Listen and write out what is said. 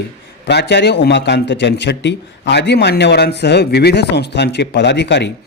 प्राचार्य उमाकांत चनशेट्टी आदी मान्यवरांसह विविध संस्थांचे पदाधिकारी.